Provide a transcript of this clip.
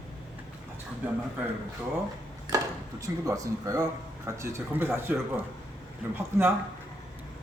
같이 건배 한번 할까요, 여러분? 또 친구도 왔으니까요. 같이 제 건배 아시죠, 여러분? 여러분 확 그냥.